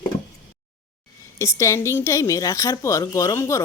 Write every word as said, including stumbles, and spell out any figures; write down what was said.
Standing টাইমে রাখার পর গরম গরম।